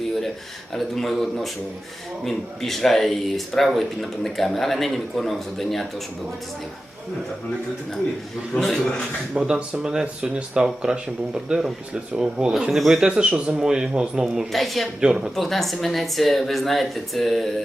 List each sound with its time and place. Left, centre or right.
0.7 s a man's voice: centre
8.5 s a man's voice: centre
9.3 s speech: centre
14.5 s a man's voice: centre
15.0 s speech: centre
15.4 s a man's voice: centre